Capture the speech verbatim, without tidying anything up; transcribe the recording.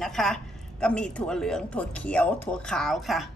นะคะก็มีถั่วเหลืองถั่วเขียวถั่วขาวค่ะ